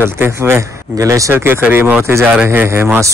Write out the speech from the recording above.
चलते हुए ग्लेशियर के करीब होते जा रहे हैं।